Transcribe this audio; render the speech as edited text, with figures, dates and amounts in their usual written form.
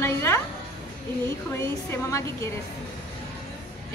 Navidad y mi hijo me dice, mamá, ¿qué quieres?